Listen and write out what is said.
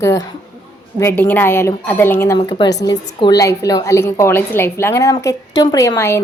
വെഡ്ഡിങ്ങിനായാലും അതല്ലെങ്കിൽ നമുക്ക് personally school ലൈഫിലോ അല്ലെങ്കിൽ കോളേജ് ലൈഫിലോ അങ്ങനെ നമുക്ക് ഏറ്റവും പ്രിയമായ.